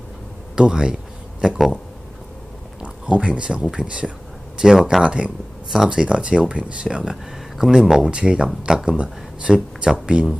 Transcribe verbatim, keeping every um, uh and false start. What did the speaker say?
都係一個好平常、好平常，即係一個家庭三四台車好平常嘅。咁你冇車就唔得噶嘛，所以就變。